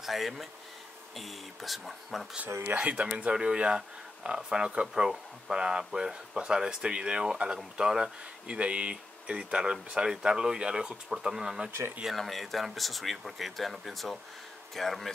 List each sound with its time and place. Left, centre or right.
0.0 s speech: centre
2.8 s speech: right
12.2 s speech: centre